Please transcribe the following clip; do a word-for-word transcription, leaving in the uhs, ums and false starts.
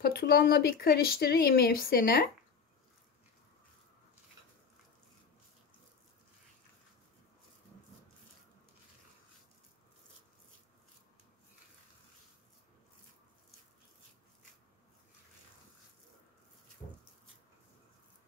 Spatulamla bir karıştırayım hepsini.